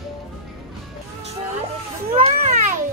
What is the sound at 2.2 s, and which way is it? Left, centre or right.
Music, right.